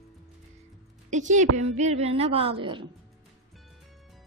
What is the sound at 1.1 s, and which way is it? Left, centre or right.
A woman's voice, right.